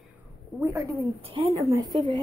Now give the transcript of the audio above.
We are doing 10 of my favorite.